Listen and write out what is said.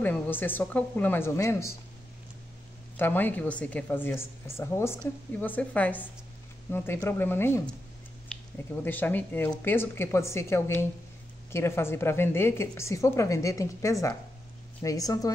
Você só calcula mais ou menos o tamanho que você quer fazer essa rosca e você faz. Não tem problema nenhum. É que eu vou deixar o peso, porque pode ser que alguém queira fazer pra vender, que se for pra vender tem que pesar. Não é isso, Antônio?